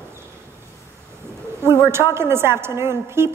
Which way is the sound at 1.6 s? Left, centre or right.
Right.